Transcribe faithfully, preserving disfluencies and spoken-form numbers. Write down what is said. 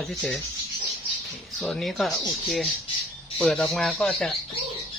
เฉยๆส่วนนี้ก็โอเค เปิดออกมาก็จะ